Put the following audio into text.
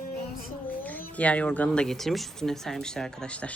Diğer yorganı da getirmiş. Üstüne sermişler arkadaşlar.